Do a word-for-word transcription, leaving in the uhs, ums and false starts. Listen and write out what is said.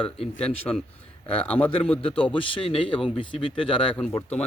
Intention আমাদের মধ্যে তো অবশ্যই নেই এবং বিসিবিতে যারা এখন বর্তমান।